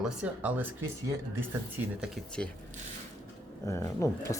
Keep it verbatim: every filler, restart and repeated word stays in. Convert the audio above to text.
Але скрізь є дистанційні такі ці, е, ну,